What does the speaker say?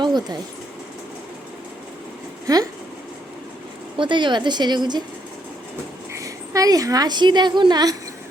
কোথায়? হ্যাঁ, কোথায় যাবো এত সেজে গুজে? আরে হাসি দেখো না।